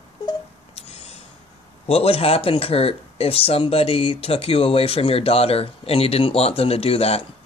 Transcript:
What would happen, Kurt, if somebody took you away from your daughter and you didn't want them to do that?